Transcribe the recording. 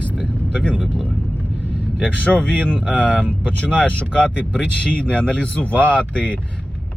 То він випливе. Якщо він починає шукати причини, аналізувати,